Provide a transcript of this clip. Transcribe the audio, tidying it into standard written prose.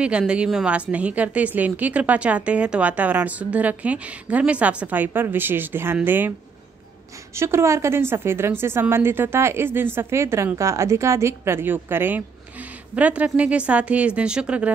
गंदगी में वास नहीं करते, इसलिए इनकी कृपा चाहते हैं तो वातावरण शुद्ध रखें, घर में साफ सफाई पर विशेष ध्यान दें। शुक्रवार का दिन सफेद रंग से संबंधित होता है। इस दिन सफेद रंग का अधिकाधिक प्रयोग करें। व्रत रखने के साथ ही इस दिन शुक्र ग्रह